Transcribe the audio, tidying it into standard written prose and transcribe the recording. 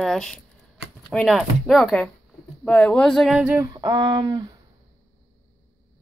Trash. I mean, not. They're okay. But what was I gonna do?